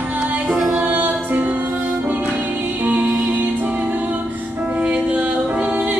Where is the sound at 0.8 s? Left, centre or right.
Right.